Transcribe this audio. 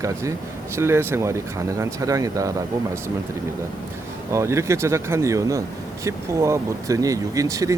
까지 실내 생활이 가능한 차량이다 라고 말씀을 드립니다. 이렇게 제작한 이유는 키프와 무튼이 6인 7인.